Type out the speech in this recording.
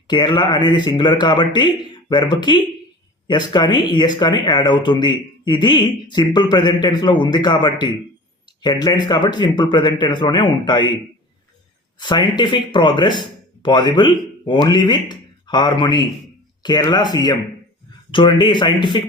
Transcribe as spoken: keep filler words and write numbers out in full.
కేరళ అనేది సింగులర్ కాబట్టి వెర్బ్కి ఎస్ కానీ ఈఎస్ కానీ యాడ్ అవుతుంది. ఇది సింపుల్ ప్రెజెంట్ టెన్స్లో ఉంది కాబట్టి, హెడ్లైన్స్ కాబట్టి సింపుల్ ప్రెజెంట్ టెన్స్లోనే ఉంటాయి. Scientific progress possible only with harmony, Kerala C M. చూడండి, సైంటిఫిక్.